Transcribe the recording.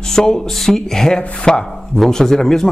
Sol, Si, Ré, Fá. Vamos fazer a mesma